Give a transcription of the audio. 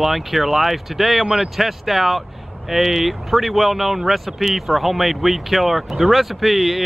Lawncare Life. Today I'm going to test out a pretty well-known recipe for homemade weed killer. The recipe